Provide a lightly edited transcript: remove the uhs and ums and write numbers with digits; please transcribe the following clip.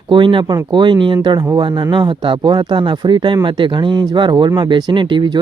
કોઈના પણ કોઈ નિયંત્રણ હોવાના ન હતા. પોતાના ફ્રી ટાઈમમાં તે ઘણી જ વાર હોલમાં બેસીને ટીવી.